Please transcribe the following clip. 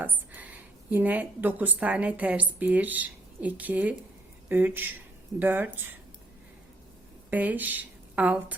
Yine 9 tane ters. 1, 2, 3, 4, 5, 6.